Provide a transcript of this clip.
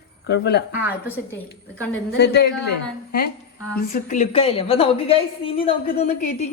കുഴപ്പമില്ല. ആ, ഇപ്പൊ സെറ്റ് ആയി. കണ്ട് എന്ത് സെറ്റ് ആയിട്ടില്ലേ? ലുക്കായില്ലേ? അപ്പൊ നമുക്ക് ഗൈസ്, ഇനി നമുക്ക് ഇതൊന്ന് കേറ്റി.